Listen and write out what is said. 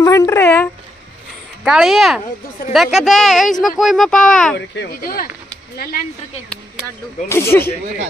बन रहे हैं। काली है देख दे इसमें कोई मत पावा। लड्डू।